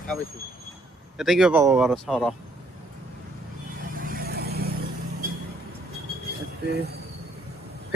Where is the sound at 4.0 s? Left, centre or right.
Right.